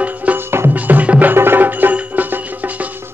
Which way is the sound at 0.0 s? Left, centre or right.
Right.